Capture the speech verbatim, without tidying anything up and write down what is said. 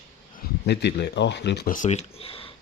ไม่ติดเลยอ๋อลืมเปิดสวิตช์